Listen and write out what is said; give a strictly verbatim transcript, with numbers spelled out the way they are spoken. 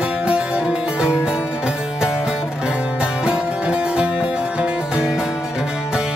(no speech)